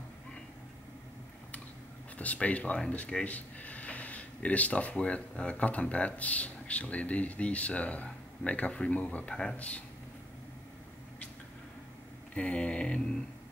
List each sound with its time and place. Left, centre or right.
2.1 s speech: left
9.3 s speech: centre
12.4 s speech: centre